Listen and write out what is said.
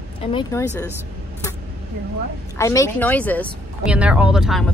I make noises. Your what? I make noises. In there all the time with